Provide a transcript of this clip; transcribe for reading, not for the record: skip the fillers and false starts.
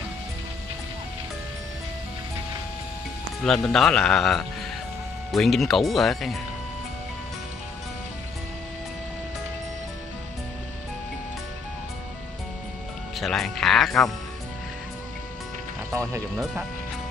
Lên bên đó là huyện Vĩnh Cửu rồi cả nhà. Xà lan thả không, thả tôi theo dòng nước hết.